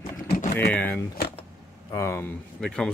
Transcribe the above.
And it comes